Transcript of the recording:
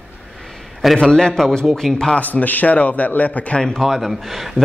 And if a leper was walking past and the shadow of that leper came by them,